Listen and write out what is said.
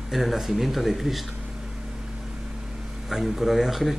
En el nacimiento de Cristo. Hay un coro de ángeles.